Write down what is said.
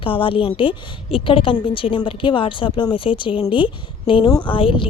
కావాలి అంటే ఇక్కడ కనిపించే నెంబర్కి వాట్సాప్లో మెసేజ్ చేయండి. నేను ఆయిల్.